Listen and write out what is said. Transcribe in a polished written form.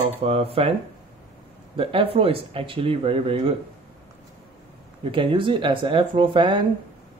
Of fan. The airflow is actually very, very good. You can use it as an airflow fan.